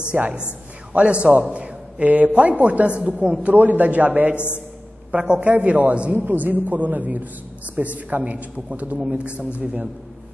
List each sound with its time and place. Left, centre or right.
0.1 s a man's voice: right
0.4 s a man's voice: right
1.5 s a sound: right
2.0 s a woman's voice: right
3.5 s a man's voice: right
5.1 s a man's voice: right
5.4 s a woman's voice: right
6.1 s a man's voice: right